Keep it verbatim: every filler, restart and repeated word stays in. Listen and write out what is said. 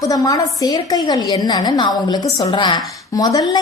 அற்புதமான சேர்க்கைகள் என்னன்னு நான் உங்களுக்கு சொல்றேன். முதல்ல.